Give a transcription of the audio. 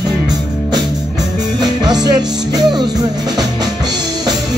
You. I said, excuse me.